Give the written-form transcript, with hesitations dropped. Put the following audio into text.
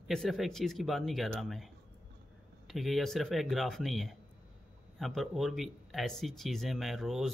ये सिर्फ एक चीज़ की बात नहीं कर रहा मैं, ठीक है, यह सिर्फ एक ग्राफ नहीं है, यहाँ पर और भी ऐसी चीज़ें मैं रोज़।